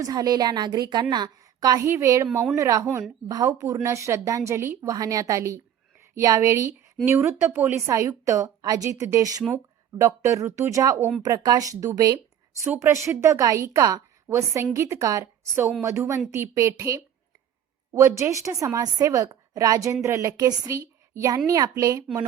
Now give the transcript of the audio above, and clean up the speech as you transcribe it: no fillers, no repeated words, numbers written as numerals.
झालेल्या नागरिकांना काही वेळ मौन राहून भावपूर्ण श्रद्धांजली वाहण्यात आली. यावेळी निवृत्त पोलीस आयुक्त अजित देशमुख, डॉक्टर ऋतुजा ओमप्रकाश दुबे, सुप्रसिद्ध गायिका व संगीतकार सौ मधुवंती पेठे व ज्येष्ठ समाजसेवक राजेंद्र लकेश्री यांनी आपले मनो.